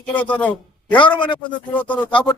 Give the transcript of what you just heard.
గురవుతారు, తీవ్రమైన ఇబ్బందులకు గురవుతారు. కాబట్టి.